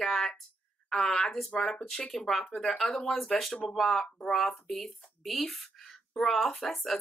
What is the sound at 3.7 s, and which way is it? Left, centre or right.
Speech, centre.